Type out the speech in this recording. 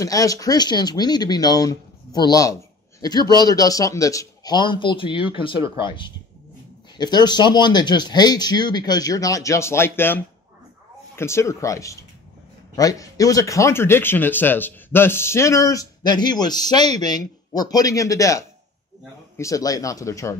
And as Christians, we need to be known for love. If your brother does something that's harmful to you, consider Christ. If there's someone that just hates you because you're not just like them, consider Christ. Right? It was a contradiction, it says. The sinners that he was saving were putting him to death. He said, lay it not to their charge.